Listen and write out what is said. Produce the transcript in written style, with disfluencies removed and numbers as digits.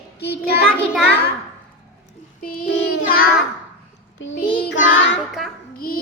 కిటకిట, పీట, పీక.